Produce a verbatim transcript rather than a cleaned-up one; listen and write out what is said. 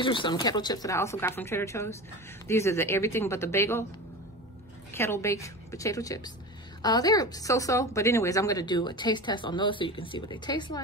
These are some kettle chips that I also got from Trader Joe's. These are the everything but the bagel kettle baked potato chips. Uh, they're so-so, but anyways, I'm gonna do a taste test on those so you can see what they taste like.